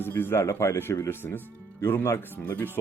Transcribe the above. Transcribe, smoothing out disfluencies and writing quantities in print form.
Bizlerle paylaşabilirsiniz. Yorumlar kısmında bir